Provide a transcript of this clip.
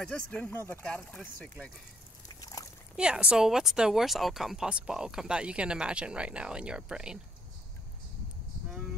I just didn't know the characteristic, like. Yeah, so what's the worst outcome, possible outcome that you can imagine right now in your brain?